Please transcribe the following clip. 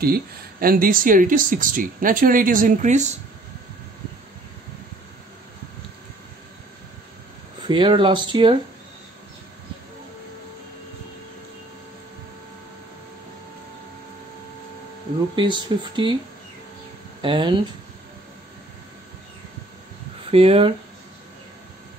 And this year it is 60. Naturally it is increased. Fare last year rupees 50 and fare